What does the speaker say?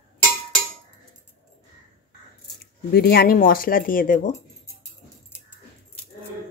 বিরিয়ানি মশলা দিয়ে দেব।